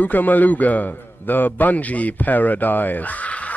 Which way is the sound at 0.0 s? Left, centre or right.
Left.